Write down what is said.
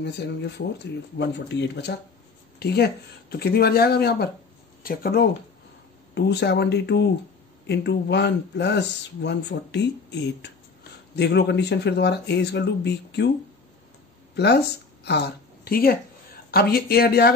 में 7 4 3 148 बचा, ठीक है। तो कितनी बार जाएगा अब यहाँ पर चेक कर लो, 272 into 1 plus 148। देख लो कंडीशन फिर दोबारा, A equal to B Q plus R, ठीक है। अब ये ए हट जाएगा।